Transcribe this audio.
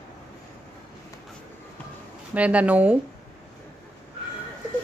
Miranda, no.